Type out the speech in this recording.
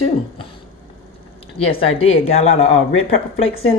Too. Yes, I did. Got a lot of red pepper flakes in.